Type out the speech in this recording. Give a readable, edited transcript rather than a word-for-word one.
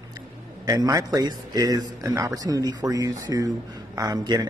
And MyPlace is an opportunity for you to get an